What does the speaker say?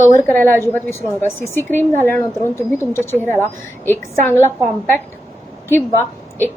Cover करायला अजिबात विसरू नका. सीसी क्रीम झाल्यानंतर तुम्ही तुमच्या चेहऱ्याला एक चांगला कॉम्पॅक्ट किंवा एक